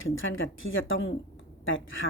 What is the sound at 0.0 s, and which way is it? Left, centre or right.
Speech, left.